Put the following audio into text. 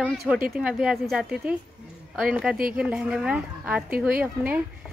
हम छोटी थी मैं भी ऐसी जाती थी और इनका देखिए लहंगे में आती हुई अपने।